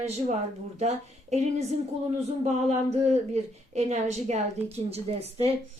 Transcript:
Var burada. Elinizin kolunuzun bağlandığı bir enerji geldi ikinci deste.